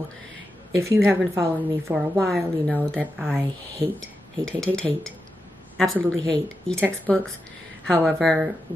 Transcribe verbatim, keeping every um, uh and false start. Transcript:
If you have been following me for a while, you know that I hate, hate, hate, hate, hate, absolutely hate e-textbooks. However,